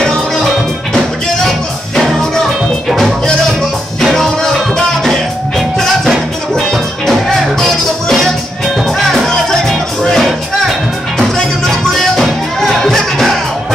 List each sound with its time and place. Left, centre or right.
0.9 s music: centre
11.3 s music: centre